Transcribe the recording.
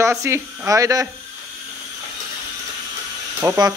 Počasi, ajde. Opa.